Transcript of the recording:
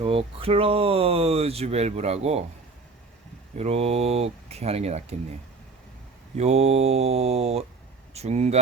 요 close 밸브라고 요렇게 하는 게 낫겠네요. 요 중간.